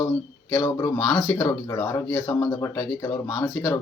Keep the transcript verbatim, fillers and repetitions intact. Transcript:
ಕೆಲವೊಬ್ಬರು ಮಾನಸಿಕ ರೋಗಿಗಳು, ಆರೋಗ್ಯ ಸಂಬಂಧಪಟ್ಟಾಗೆ ಕೆಲವರು ಮಾನಸಿಕ ರೋಗಿ.